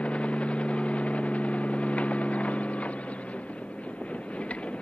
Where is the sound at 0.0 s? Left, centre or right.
Left.